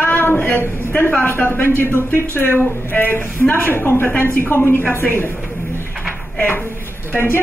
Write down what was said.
Ten warsztat będzie dotyczył naszych kompetencji komunikacyjnych. Będziemy